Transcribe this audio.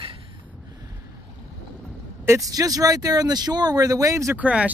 It's just right there on the shore where the waves are crashing.